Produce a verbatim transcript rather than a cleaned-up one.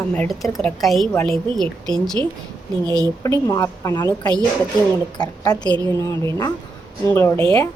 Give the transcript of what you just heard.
நம்ம எடுத்துருக்கிற கை வளைவு எட்டு இன்ச்சு. நீங்கள் எப்படி மார்க் பண்ணாலும் கையை பற்றி உங்களுக்கு கரெக்டாக தெரியணும் அப்படின்னா உங்களுடைய.